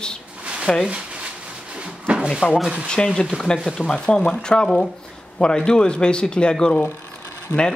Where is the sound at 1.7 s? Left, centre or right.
Right.